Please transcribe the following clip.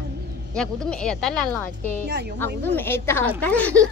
Giờ kuv twb me ev tab laj los ces kuv twb me ev tau tab laj.